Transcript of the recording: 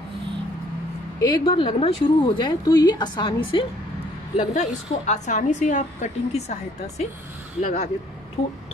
एक बार लगना शुरू हो जाए तो ये आसानी से लगना, इसको आसानी से आप कटिंग की सहायता से लगा दे।